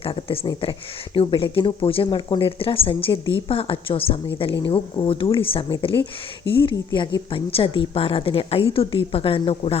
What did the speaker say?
ಆಗುತ್ತೆ ಸ್ನೇಹಿತರೆ. ನೀವು ಬೆಳಗ್ಗೆನೂ ಪೂಜೆ ಮಾಡ್ಕೊಂಡಿರ್ತೀರ, ಸಂಜೆ ದೀಪ ಹಚ್ಚೋ ಸಮಯದಲ್ಲಿ ನೀವು ಗೋಧೂಳಿ ಸಮಯದಲ್ಲಿ ಈ ರೀತಿಯಾಗಿ ಪಂಚ ದೀಪಾರಾಧನೆ 5 ದೀಪಗಳನ್ನು ಕೂಡ.